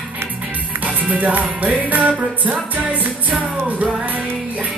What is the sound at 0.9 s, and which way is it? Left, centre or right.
Music, right.